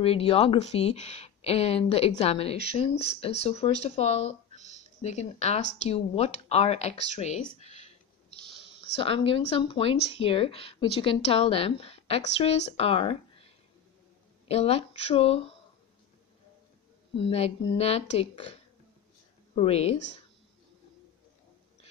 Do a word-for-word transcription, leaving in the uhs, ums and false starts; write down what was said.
Radiography in the examinations. So first of all, they can ask you, what are X-rays? So I'm giving some points here which you can tell them. X-rays are electromagnetic rays.